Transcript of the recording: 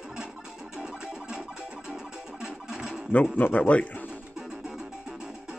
Nope, not that way.